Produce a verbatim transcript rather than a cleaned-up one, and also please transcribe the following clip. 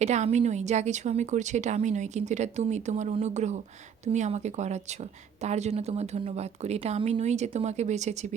এটা আমি নই, যা কিছু আমি করছি এটা আমি নই, কিন্তু এটা তুমি, তোমার অনুগ্রহ, তুমি আমাকে করাচ্ছ, তার জন্য তোমার ধন্যবাদ করি। এটা আমি নই যে তোমাকে বেছেছি।